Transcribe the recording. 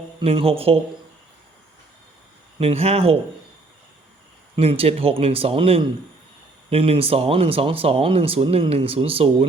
166 156 176 121 112 122 101 100